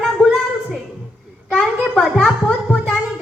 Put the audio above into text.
ગુલામ છે, કારણ કે બધા પોતપોતાની.